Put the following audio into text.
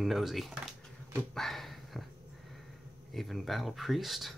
Nosy. Oop. Aven Battle Priest.